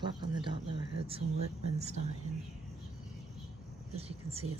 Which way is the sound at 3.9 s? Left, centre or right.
Right.